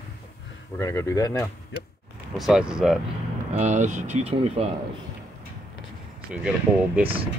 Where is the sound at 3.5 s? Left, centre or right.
Right.